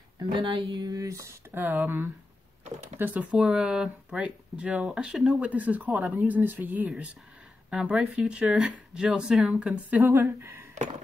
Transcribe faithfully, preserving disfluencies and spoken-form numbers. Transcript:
And then I used um, the Sephora Bright Gel. I should know what this is called. I've been using this for years. Um, Bright Future Gel Serum Concealer.